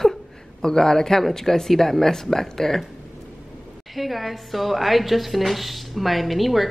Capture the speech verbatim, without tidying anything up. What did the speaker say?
Oh god, I can't let you guys see that mess back there. Hey guys, so I just finished my mini workout.